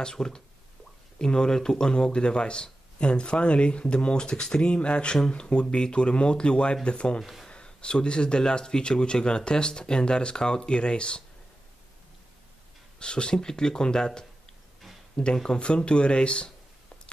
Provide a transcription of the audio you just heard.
Password in order to unlock the device. And finally, the most extreme action would be to remotely wipe the phone. So this is the last feature which I'm gonna test, and that is called erase. So simply click on that, then confirm to erase.